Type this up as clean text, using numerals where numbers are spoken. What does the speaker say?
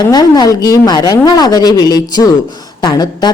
നൽകി മരങ്ങൾ അവരെ വിളിച്ചു. തണുത്ത.